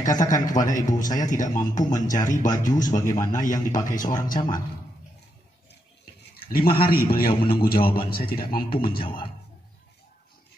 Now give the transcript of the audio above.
Katakan kepada ibu, saya tidak mampu mencari baju sebagaimana yang dipakai seorang camat. 5 hari beliau menunggu jawaban, saya tidak mampu menjawab.